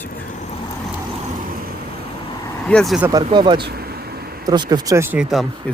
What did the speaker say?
Jest gdzie zaparkować. Troszkę wcześniej tam.